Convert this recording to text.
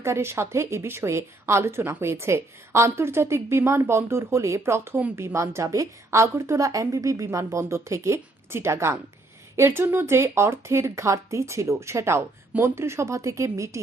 সরকারের সাথে এ বিষয়ে আলোচনা হয়েছে। আন্তর্জাতিক বিমানবন্দর হলে প্রথম বিমান যাবে আগরতলা এমবিবি বিমানবন্দর থেকে চিটাগাং। এর জন্য যে অর্থের ঘাটতি ছিল সেটাও মন্ত্রিসভা থেকে মিটিয়ে।